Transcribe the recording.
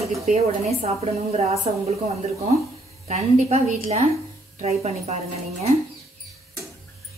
இப்போயே உடனே சாப்பிடணுங்கிற ஆசை உங்களுக்கும் வந்திருக்கும். கண்டிப்பாக வீட்டில் ட்ரை பண்ணி பாருங்கள் நீங்கள்.